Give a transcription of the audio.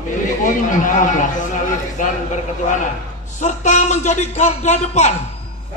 Recording in progress. Nasionalis dan berketuhanan. Serta menjadi garda depan.